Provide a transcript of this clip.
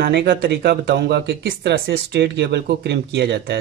बनाने का तरीका बताऊंगा कि किस तरह से स्ट्रेट केबल को क्रिम्प किया जाता है।